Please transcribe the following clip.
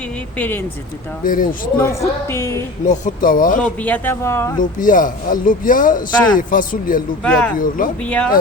Birincidir da. Birinci. Noxuddur, Nohut da var. Lobya da var. Lubya. Ha, lubya şey fasulye lubya diyorlar. Lobya.